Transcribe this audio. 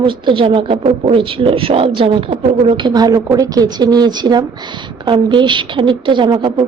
সমস্ত জামা কাপড় পরেছিল, সব জামা কাপড়গুলোকে ভালো করে কেচে নিয়েছিলাম, কারণ বেশ খানিকটা জামা কাপড়।